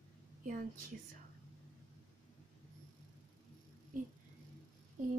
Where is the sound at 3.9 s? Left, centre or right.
Right.